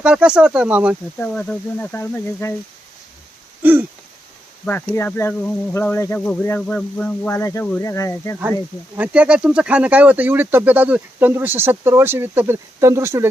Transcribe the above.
काळ कसा होता मामा? आता होता जुना काळ म्हणजे काय, भाकरी आपल्या हुळावळ्याच्या घोगऱ्या, वालाच्या घोगऱ्या खायच्या खायच्या. आणि त्या काय तुमचं खाणं काय होतं? एवढी तब्येत अजून तंदुरुस्त, 70 वर्ष तब्येत तंदुरुस्त ठेवली.